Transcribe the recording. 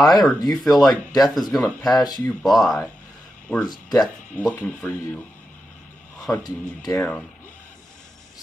Or do you feel like death is going to pass you by? Or is death looking for you, hunting you down?